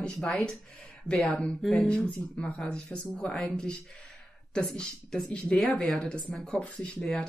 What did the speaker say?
Ich weit werden, wenn ich Musik mache. Also ich versuche eigentlich, dass ich leer werde, dass mein Kopf sich leert.